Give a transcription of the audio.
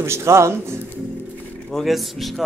Zum Strand? Wo geht's zum Strand?